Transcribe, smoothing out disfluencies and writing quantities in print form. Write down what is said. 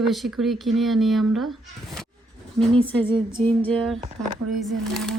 বেশি করে কিনে আনি আমরা। মিনি সাইজের জিঞ্জার, তারপরে এই যে লেমন।